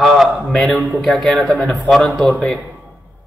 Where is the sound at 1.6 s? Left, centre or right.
Centre.